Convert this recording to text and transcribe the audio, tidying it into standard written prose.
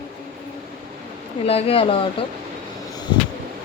ఇలాగే అలవాటు.